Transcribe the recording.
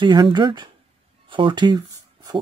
340.